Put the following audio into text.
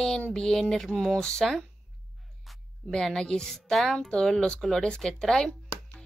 Bien hermosa. Vean, ahí están todos los colores que trae.